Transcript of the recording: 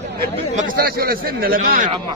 ما كسرش ولا سنة لبان.